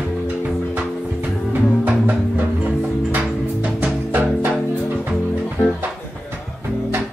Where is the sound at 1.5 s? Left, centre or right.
Right.